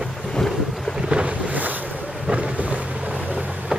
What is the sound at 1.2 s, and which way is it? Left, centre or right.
Boat, right.